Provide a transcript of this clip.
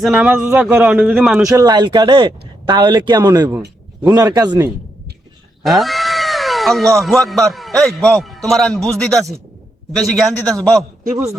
নামাজ রোজা করো, অন্য যদি মানুষের লাইল কাটে তাহলে কেমন হইব? গুনার কাজ নেই। হ্যাঁ। আল্লাহু আকবার। এই বউ, তোমার আমি বুঝ দিতাছি, বেশি জ্ঞান দিতাছি বউ। কি বুঝ?